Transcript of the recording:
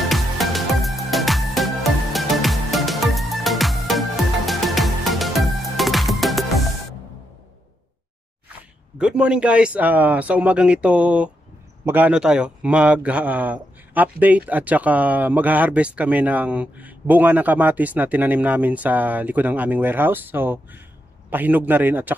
Good morning guys. Sa umagang ito, magano tayo? Mag-update at saka mag-harvest kami ng bunga ng kamatis na tinanim namin sa likod ng aming warehouse. So pahinog na rin at saka